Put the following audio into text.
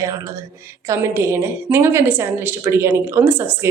പറയാനുള്ളത്? കമൻറ്റ് ചെയ്യണേ. നിങ്ങൾക്ക് എന്റെ ചാനൽ ഇഷ്ടപ്പെടുകയാണെങ്കിൽ ഒന്ന് സബ്സ്ക്രൈബ്.